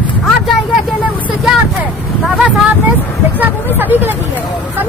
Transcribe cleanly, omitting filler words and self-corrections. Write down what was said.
आप जाएंगे अकेले, उससे क्या अर्थ है? बाबा साहब ने दीक्षा भूमि सभी के लिए दी है।